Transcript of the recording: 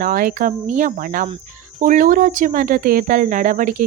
நாயகம் நியமனம். உள்ளூராட்சி மன்ற தேர்தல் நடவடிக்கை.